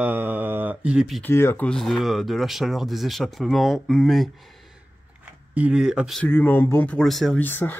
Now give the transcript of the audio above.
Il est piqué à cause de la chaleur des échappements, mais il est absolument bon pour le service.